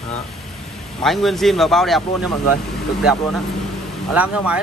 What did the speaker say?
Đó. Máy nguyên zin và bao đẹp luôn nha mọi người, cực đẹp luôn á. Làm theo máy.